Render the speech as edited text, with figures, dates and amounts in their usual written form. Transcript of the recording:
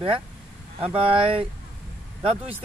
दे। ओमफ्राय दाथ'।